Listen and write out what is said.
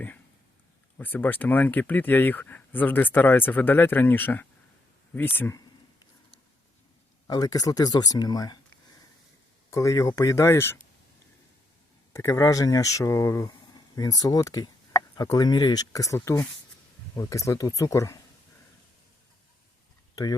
Ось бачите, маленький плід, я їх завжди стараюся видаляти раніше. 8. Але кислоти зовсім немає. Коли його поїдаєш, таке враження, що він солодкий, а коли міряєш кислоту, цукор, то його